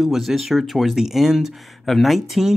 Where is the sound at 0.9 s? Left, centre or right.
Centre.